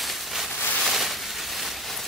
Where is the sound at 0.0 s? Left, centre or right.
Centre.